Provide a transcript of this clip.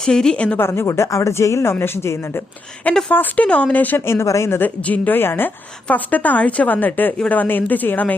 ശരി എന്ന് പറഞ്ഞുകൊണ്ട് അവിടെ ജയിൽ നോമിനേഷൻ ചെയ്യുന്നുണ്ട്. എന്റെ ഫസ്റ്റ് നോമിനേഷൻ എന്ന് പറയുന്നത് ജിന്റോയാണ്. ഫസ്റ്റത്തെ ആഴ്ച വന്നിട്ട് ഇവിടെ വന്ന് എന്ത് ചെയ്യണം,